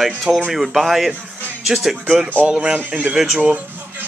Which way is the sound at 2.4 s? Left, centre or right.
Right.